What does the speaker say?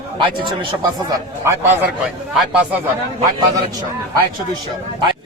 আয় 4600, 5000, আয় 5000 কয়, আয় 5000, আয় 5100, আয় 100 200, আয়।